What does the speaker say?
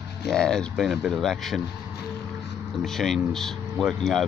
Yeah, there's been a bit of action. The machine's working over.